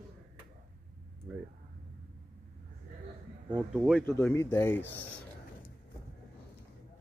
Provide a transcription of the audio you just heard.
Aí. 1.8 2010.